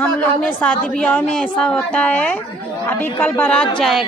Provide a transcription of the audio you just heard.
हम लोग में शादी ब्याह में ऐसा होता है। अभी कल बारात जाएगा।